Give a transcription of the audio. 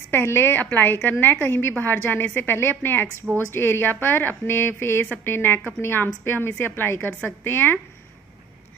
पहले अप्लाई करना है, कहीं भी बाहर जाने से पहले अपने एक्सपोज्ड एरिया पर, अपने फेस, अपने नेक, अपनी आर्म्स पे हम इसे अप्लाई कर सकते हैं।